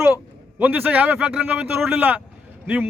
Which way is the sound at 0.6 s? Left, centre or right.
Right.